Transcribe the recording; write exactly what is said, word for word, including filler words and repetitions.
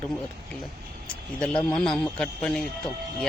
இருக்குல்ல, இதெல்லாமா நம்ம கட் பண்ணி விற்றோம்.